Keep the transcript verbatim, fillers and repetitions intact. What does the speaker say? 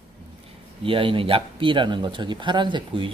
이 아이는 야삐라는 거, 저기 파란색 보이죠?